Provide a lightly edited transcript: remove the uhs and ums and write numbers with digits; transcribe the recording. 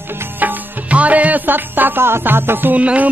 अरे सत्ता का साथ सुन।